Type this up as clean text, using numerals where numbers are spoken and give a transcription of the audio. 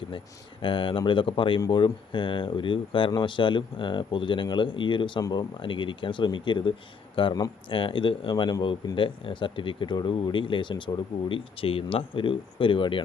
നമ്മളിതൊക്കെ പറയുമ്പോഴും ഒരു കാരണവശാലും പൊതുജനങ്ങൾ ഈ ഒരു സംഭവം അനുകരിക്കാൻ ശ്രമിക്കരുത്. കാരണം ഇത് വനം വകുപ്പിന്റെ സർട്ടിഫിക്കറ്റോട് കൂടി ലൈസൻസോട് കൂടി ചെയ്യുന്ന ഒരു പരിപാടിയാണ്.